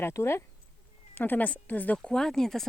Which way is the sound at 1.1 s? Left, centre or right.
Left.